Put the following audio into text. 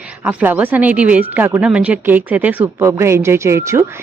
ఆ ఫ్లవర్స్ అనేవి వేస్ట్ కాకుండా మంచిగా కేక్స్ అయితే సూపర్గా ఎంజాయ్ చేయొచ్చు.